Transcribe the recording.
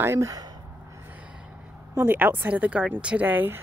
I'm on the outside of the garden today.